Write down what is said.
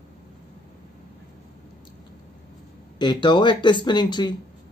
এটাও একটা spanning tree.